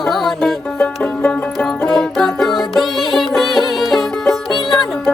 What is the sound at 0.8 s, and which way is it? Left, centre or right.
Music, left.